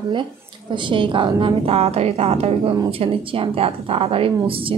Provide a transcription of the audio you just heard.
তো সেই কারণে আমি তাড়াতাড়ি তাড়াতাড়ি করে মুছে নিচ্ছি। আমি তো এত তাড়াতাড়ি মুছছি।